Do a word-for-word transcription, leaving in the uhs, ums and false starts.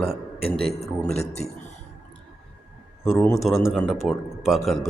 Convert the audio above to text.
എന്റെ റൂമിലെത്തി. റൂം തുറന്നു കണ്ടപ്പോൾ ഉപ്പാക്ക് അത്ഭുതം.